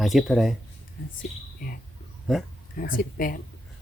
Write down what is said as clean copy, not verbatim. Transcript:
50 เท่าใด 58 ฮะ 58.